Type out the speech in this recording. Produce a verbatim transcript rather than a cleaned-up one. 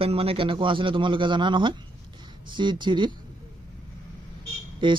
মানে কেনেকুৱা আছিলে তোমালোকে জানা নহয়? C three.